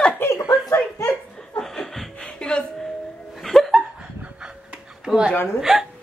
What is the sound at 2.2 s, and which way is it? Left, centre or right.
Music, centre.